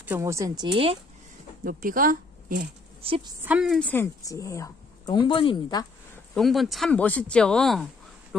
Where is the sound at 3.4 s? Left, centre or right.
Centre.